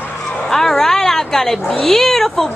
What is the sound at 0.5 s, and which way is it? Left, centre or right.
A woman's voice, centre.